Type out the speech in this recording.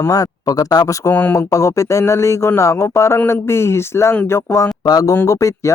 Pagkatapos ko ngang magpagupit ay naligo na ako, parang nagbihis lang, joke lang. Bagong gupit yan.